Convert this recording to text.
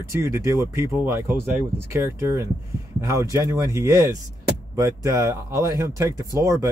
Too, to deal with people like Jose with his character and how genuine he is. But I'll let him take the floor. But